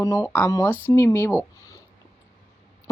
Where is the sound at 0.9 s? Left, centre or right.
Left.